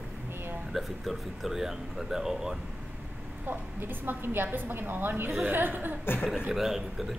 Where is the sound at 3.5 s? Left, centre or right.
Right.